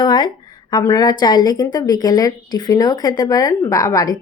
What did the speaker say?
হয়। আপনারা চাইলে কিন্তু বিকেলের টিফিনেও খেতে পারেন বা বাড়িতে।